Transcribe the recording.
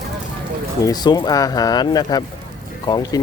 มีซุ้มอาหารนะครับ ของกิน